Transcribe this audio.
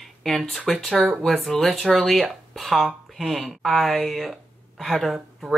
And Twitter was literally popping. I had a